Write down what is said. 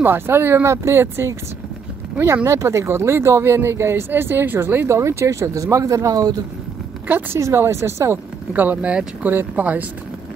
Mās arī vienmēr priecīgs. Viņam nepatīkot Lido vienīgais. Es iešu uz Lido, viņš iešot uz McDonaldu. Katrs izvēlēsies savu galamērķi, kur iet paēst.